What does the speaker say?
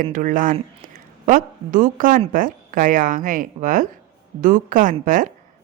சென்றுள்ளான். வக் தூக்கான் per Gaya high. வஹ் தூக்கான் per.